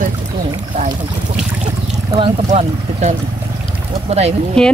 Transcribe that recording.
กุ้งตาย ระวังตะบอนติดแต่อดบ่ได้ เห็น